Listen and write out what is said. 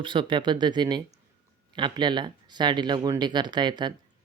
खूप सोप्या पद्धतीने आपल्याला साडीला गोंडे करता येतात.